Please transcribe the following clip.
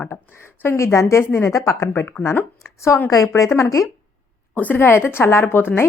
So ఇంక దంచేసి నేనైతే పక్కన పెట్టుకున్నాను. సో ఇంకా ఇప్పుడైతే మనకి ఉసిరికాయలు అయితే చల్లారిపోతున్నాయి.